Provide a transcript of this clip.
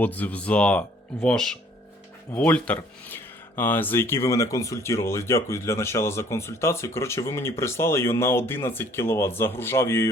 Отзыв за ваш Вольтер, за який ви мене консультували. Дякую для начала за консультацію. Коротше, ви мені прислали його на 11 кВт. Загружав я.